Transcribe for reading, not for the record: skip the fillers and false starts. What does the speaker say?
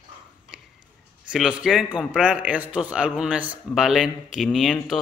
Si los quieren comprar, estos álbumes valen 500.